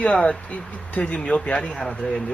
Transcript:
이 밑에 지금 요 베어링 하나 들어가 있는데.